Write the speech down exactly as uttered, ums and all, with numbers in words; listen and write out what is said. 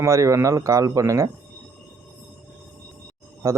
மாதிரி வேணாலும் கால் பண்ணுங்கள்.